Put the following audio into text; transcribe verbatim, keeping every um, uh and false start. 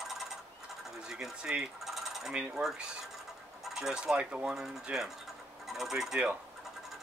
But as you can see, I mean, it works just like the one in the gym. No big deal.